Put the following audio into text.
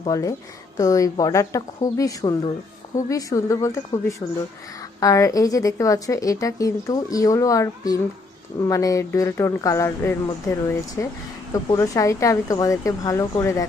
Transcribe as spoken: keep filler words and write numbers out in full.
বলে। তো এই বর্ডারটা খুবই সুন্দর, খুবই সুন্দর বলতে খুবই সুন্দর। আর এই যে দেখতে পাচ্ছ, এটা কিন্তু ইয়েলো আর পিঙ্ক, মানে ডুয়েল টোন কালারের মধ্যে রয়েছে। তো পুরো শাড়িটা আমি তোমাদেরকে ভালো করে দেখ।